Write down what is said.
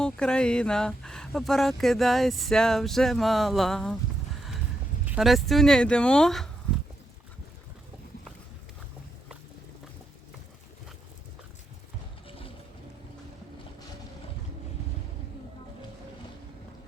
Україна, прокидайся вже мала. Растюня, йдемо.